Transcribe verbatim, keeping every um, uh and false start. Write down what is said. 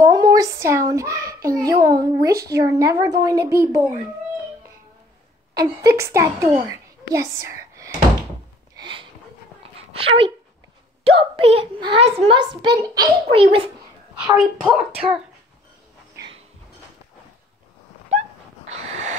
One more sound and you'll wish you're never going to be born. And fix that door. Yes, sir. Harry Dopey has must been angry with Harry Potter.